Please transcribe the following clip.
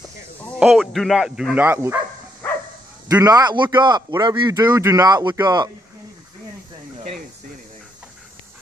Oh, do not look. Do not look up. Whatever you do, do not look up. You can't even see anything. You can't even see anything.